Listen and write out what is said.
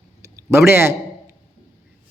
बबड्या.